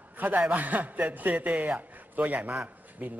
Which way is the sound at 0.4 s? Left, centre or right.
Right.